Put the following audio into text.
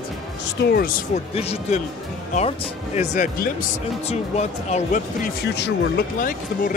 Stores for digital art is a glimpse into what our Web3 future will look like. The more